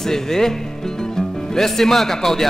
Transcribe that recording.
Você vê? Vê se manca, pau de.